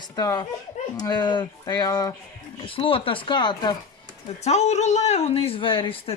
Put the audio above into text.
Tā tajā slota skāta caurulē un izvēris te.